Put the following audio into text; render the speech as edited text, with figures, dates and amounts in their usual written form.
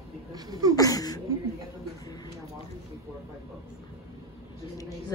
You're gonna get them the same thing at Walgreens for $4 or $5. Just make sure.